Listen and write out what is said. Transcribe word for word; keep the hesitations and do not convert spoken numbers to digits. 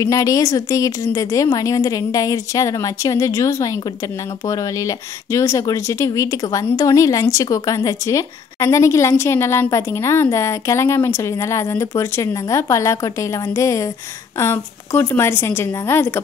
பின்னாடியே சுற்றிக்கிட்டு இருந்தது. மணி வந்து ரெண்டாயிருச்சு. அதோட மச்சி வந்து ஜூஸ் வாங்கி கொடுத்துருந்தாங்க போகிற வழியில். ஜூஸை குடிச்சிட்டு வீட்டுக்கு வந்தோடனே லஞ்சுக்கு உட்காந்தாச்சு. அந்த அன்னைக்கு லஞ்ச் என்னெல்லாம்னு பார்த்தீங்கன்னா, அந்த கிழங்கா மீன் சொல்லியிருந்தால அது வந்து பொரிச்சிருந்தாங்க. பலாக்கொட்டையில் வந்து கூட்டு மாதிரி செஞ்சுருந்தாங்க. அதுக்கு.